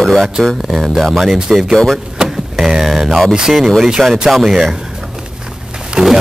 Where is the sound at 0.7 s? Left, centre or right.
Centre.